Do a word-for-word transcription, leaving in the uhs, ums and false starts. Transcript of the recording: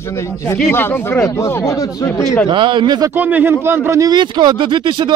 Скільки конкретно? Будуть судити. А, незаконний генплан Броневицького до дві тисячі.